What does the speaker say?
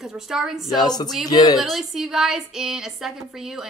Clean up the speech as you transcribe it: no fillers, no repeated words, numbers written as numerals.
Because we're starving, so Yes, we will literally see you guys in a second for you.